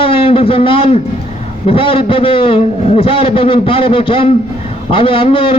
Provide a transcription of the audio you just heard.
என்று சொன்னால் விசாரிப்பதில் பாரபட்சம். அது அங்கு.